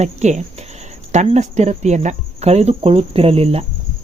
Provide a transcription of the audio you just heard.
ತನ್ನ ಸ್ಥಿರತೆಯನ್ನು ಕಳೆದುಕೊಳ್ಳುತ್ತಿರಲಿಲ್ಲ.